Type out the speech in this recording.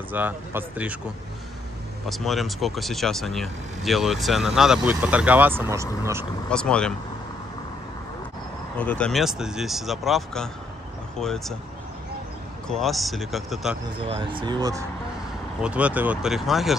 За подстрижку. Посмотрим, сколько сейчас они делают цены. Надо будет поторговаться, может, немножко. Посмотрим. Вот это место, здесь заправка находится. Класс, или как-то так называется. И вот в этой вот парикмахерской.